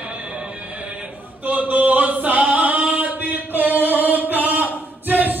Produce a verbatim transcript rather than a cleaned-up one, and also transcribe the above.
तो दो सादिकों का जश्न।